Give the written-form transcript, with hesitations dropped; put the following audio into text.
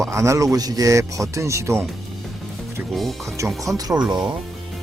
아날로그 시계 버튼 시동, 그리고 각종 컨트롤러.